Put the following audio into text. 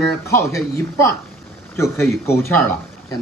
靠下一半就可以勾芡了。现